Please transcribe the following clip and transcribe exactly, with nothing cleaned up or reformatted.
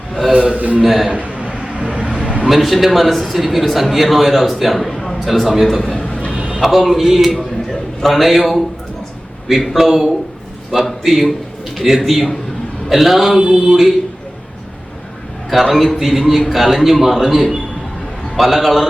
ഏഹ് പിന്നെ മനുഷ്യന്റെ മനസ്സ് ശരിക്കും ഒരു സങ്കീർണമായ ഒരു അവസ്ഥയാണ് ചില സമയത്തൊക്കെ. അപ്പം ഈ പ്രണയവും വിപ്ലവവും ഭക്തിയും രതിയും എല്ലാം കൂടി കറങ്ങി തിരിഞ്ഞ് കലഞ്ഞ് മറിഞ്ഞ് പല കളർ.